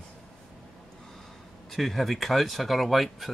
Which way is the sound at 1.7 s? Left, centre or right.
Centre.